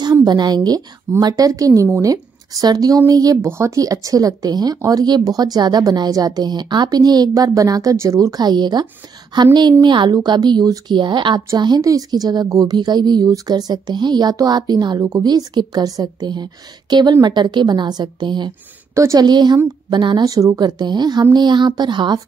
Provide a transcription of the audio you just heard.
हम बनाएंगे मटर के निमोने। सर्दियों में ये बहुत ही अच्छे लगते हैं और ये बहुत ज़्यादा बनाए जाते हैं। आप इन्हें एक बार बनाकर ज़रूर खाइएगा। हमने इनमें आलू का भी यूज़ किया है। आप चाहें तो इसकी जगह गोभी का भी यूज़ कर सकते हैं, या तो आप इन आलू को भी स्किप कर सकते हैं, केवल मटर के बना सकते हैं। तो चलिए हम बनाना शुरू करते हैं। हमने यहाँ पर हाफ